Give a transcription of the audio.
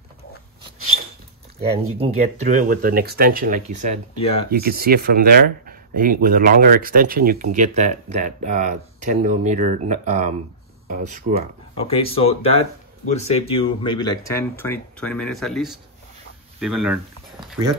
Yeah, and you can get through it with an extension, like you said. Yeah. You can see it from there. With a longer extension, you can get that 10 millimeter screw out. Okay, so that would save you maybe like 10, 20 minutes at least. Live and learn. We have